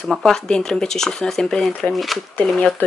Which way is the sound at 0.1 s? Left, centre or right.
Centre.